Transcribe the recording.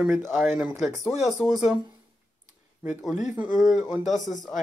Mit einem Klecks Sojasauce, mit Olivenöl und das ist